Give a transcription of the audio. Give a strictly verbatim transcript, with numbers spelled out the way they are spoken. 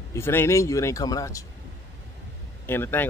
If it ain't in you, it ain't coming out you. And the thing